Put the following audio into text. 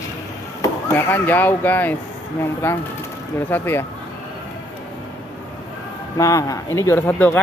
Nggak kan jauh guys. Yang pertama juara satu ya. Nah, ini juara satu kan.